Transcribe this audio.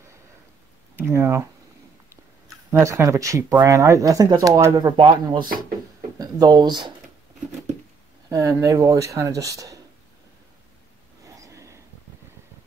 You know, that's kind of a cheap brand. I think that's all I've ever bought was those. And they've always kind of just...